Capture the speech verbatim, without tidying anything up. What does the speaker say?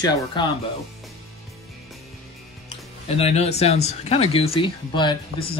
Shower combo. And I know it sounds kind of goofy, but this is